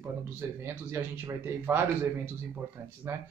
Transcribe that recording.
Dos eventos e a gente vai ter vários eventos importantes, né?